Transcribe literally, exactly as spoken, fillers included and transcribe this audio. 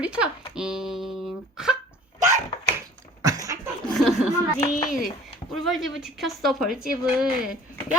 리차, 잉, 칵. 지 꿀벌집을 지켰어, 벌집을. 야.